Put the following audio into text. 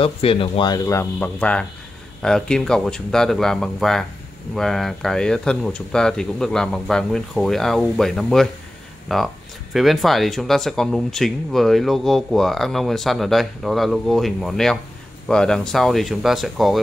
Lớp viền ở ngoài được làm bằng vàng, kim cọc của chúng ta được làm bằng vàng và cái thân của chúng ta thì cũng được làm bằng vàng nguyên khối AU750. Đó. Phía bên phải thì chúng ta sẽ có núm chính với logo của Arnaud Son ở đây, đó là logo hình mỏ neo. Và ở đằng sau thì chúng ta sẽ có cái